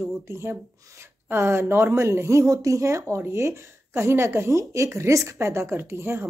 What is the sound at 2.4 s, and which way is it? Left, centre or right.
Speech, right.